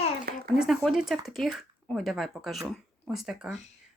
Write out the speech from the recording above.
Вони знаходяться в таких. Ой, давай покажу. Ось така.